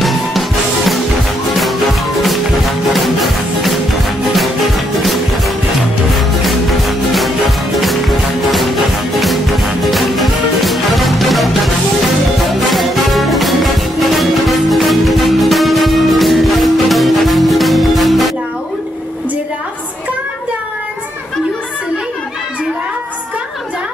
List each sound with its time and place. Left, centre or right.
0.0 s music: centre